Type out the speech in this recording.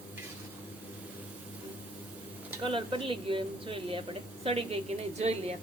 Colour બદલી ગયો એમ જોઈ લઈએ આપણે, સડી ગઈ કે નહીં જોઈ લઈએ.